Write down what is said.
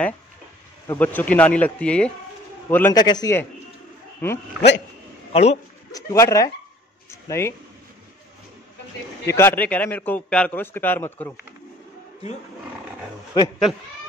है तो बच्चों की नानी लगती है ये। और लंका कैसी है? कालू क्यों काट रहा है? नहीं ये काट रहे, कह रहा है मेरे को प्यार करो, इसको प्यार मत करो। चल।